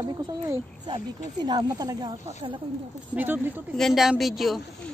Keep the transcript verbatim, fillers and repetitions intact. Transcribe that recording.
Sabi ko sa'yo eh. Sabi ko, sinama talaga ako. Akala ko hindi ako Dito, dito. Ganda ang video.